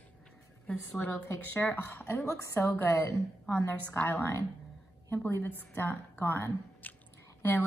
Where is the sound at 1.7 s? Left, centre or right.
Left.